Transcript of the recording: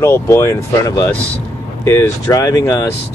Old boy in front of us is driving us.